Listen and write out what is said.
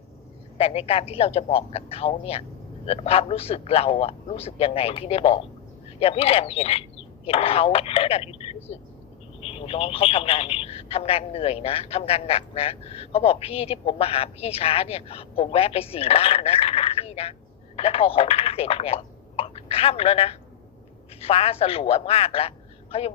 แต่ในการที่เราจะบอกกับเขาเนี่ย ความรู้สึกเราอะรู้สึกยังไงที่ได้บอก อย่างพี่แหม่มเห็นเขาพี่แหม่มมีความรู้สึก โอ้น้องเขาทำงานเหนื่อยนะทำงานหนักนะเขาบอกพี่ที่ผมมาหาพี่ช้าเนี่ย ผมแวะไปสี่บ้านนะสี่ที่นะ แล้วพอของพี่เสร็จเนี่ย ค่ำแล้วนะ ฟ้าสลัวมากแล้วเขายัง